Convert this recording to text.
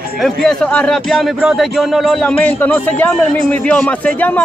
Empiezo a rapear, mi brother, yo no lo lamento. No se llama el mismo idioma, se llama